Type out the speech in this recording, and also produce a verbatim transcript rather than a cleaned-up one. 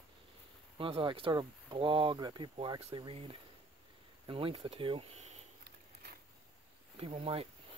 Unless I like start a blog that people actually read and link the two, people might.